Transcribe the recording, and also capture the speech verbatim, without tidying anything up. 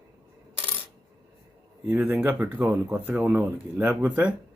ఈ విధంగా పెట్టుకోవాలి కొత్తగా ఉన్న వాళ్ళకి, లేకపోతే.